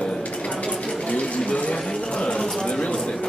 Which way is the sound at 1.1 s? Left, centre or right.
Left.